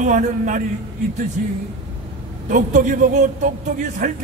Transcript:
하는 말이 있듯이 똑똑히 보고 똑똑히 살펴.